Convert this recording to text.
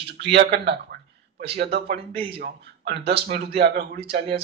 ક્રિયા કરી નાખવાની, પછી અદબ પડીને બેસી જવાનું અને 10 મિનિટ સુધી આગળ હોડી ચાલ્યા.